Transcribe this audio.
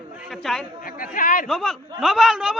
একটা চার, একটা চার। No ball, no ball, no.